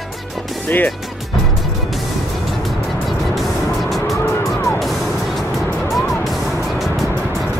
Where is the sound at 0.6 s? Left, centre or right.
Left.